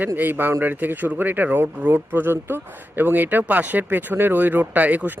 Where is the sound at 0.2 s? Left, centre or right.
Right.